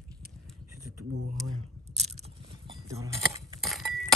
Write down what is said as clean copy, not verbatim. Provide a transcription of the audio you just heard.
Saya tutup buah. Itulah.